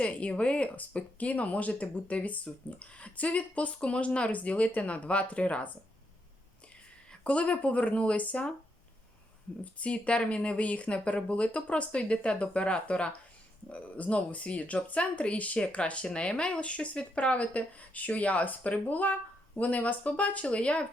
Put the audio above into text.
І ви спокійно можете бути відсутні. Цю відпустку можна розділити на 2-3 рази. Коли ви повернулися, в ці терміни ви їх не перебули, то просто йдете до оператора знову в свій джоб-центр і ще краще на емейл щось відправити, що я ось прибула, вони вас побачили, я.